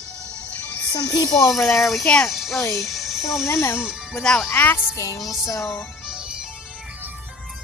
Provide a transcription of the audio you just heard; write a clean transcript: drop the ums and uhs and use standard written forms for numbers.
Some people over there, we can't really film them without asking, so.